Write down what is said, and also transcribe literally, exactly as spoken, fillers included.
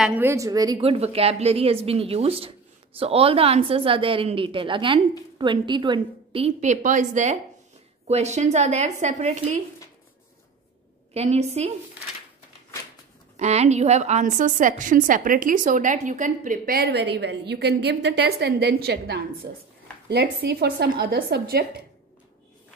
Language, very good vocabulary has been used. So all the answers are there in detail. Again, twenty twenty paper is there. Questions are there separately. Can you see? And you have answer section separately so that you can prepare very well. You can give the test and then check the answers. Let's see for some other subject.